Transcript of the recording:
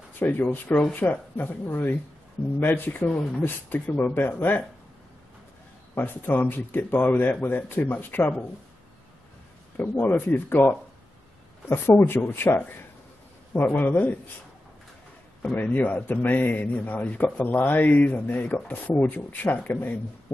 Three-jaw squirrel chuck, nothing really magical or mystical about that. Most of the times you get by with that without too much trouble. But what if you've got a four-jaw chuck, like one of these? I mean, you are the man, you know, you've got the lathe and now you've got the four-jaw chuck. I mean,